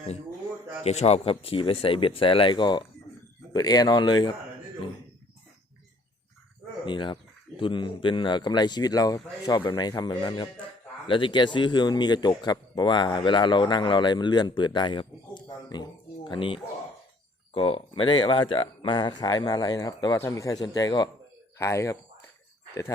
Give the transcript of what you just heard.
นี่ แกชอบครับขี่ไปใส่เบ็ดใส่อะไรก็ เปิดแอร์นอนเลยครับ นี่ นี่แหละครับ ทุนเป็นกำไรชีวิตเราครับชอบแบบไหนทำแบบนั้นครับ แล้วที่แกซื้อคือมันมีกระจกครับเพราะว่าเวลาเรานั่งเราอะไรมันเลื่อนเปิดได้ครับ นี่คันนี้ ก็ไม่ได้ว่าจะมาขายมาอะไรนะครับ แต่ว่าถ้ามีใครสนใจก็ขายครับ แต่ถ้า